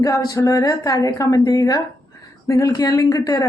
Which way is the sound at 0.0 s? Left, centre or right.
Left.